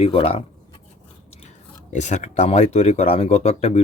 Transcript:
করা, এই সার্কিটটা আমারই তৈরি করা। আমি গত একটা